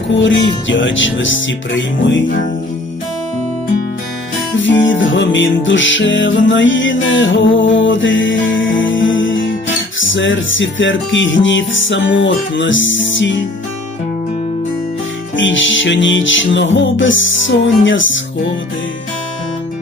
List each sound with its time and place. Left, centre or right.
0.1 s music: left
4.6 s music: left
15.4 s music: left